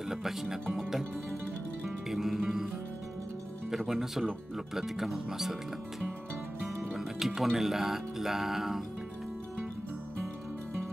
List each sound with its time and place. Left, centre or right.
0.1 s speech: centre
1.9 s music: centre
3.7 s speech: centre